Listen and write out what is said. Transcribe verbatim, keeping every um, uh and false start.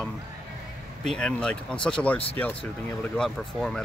Um, be, and like on such a large scale too, being able to go out and perform at